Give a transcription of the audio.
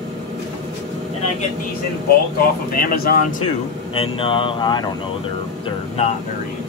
And I get these in bulk off of Amazon too. And I don't know, they're not very